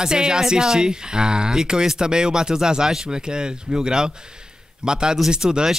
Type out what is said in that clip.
Mas eu já assisti. Ah. E conheço também o Matheus das Artes, né, que é Mil Grau. Batalha dos Estudantes.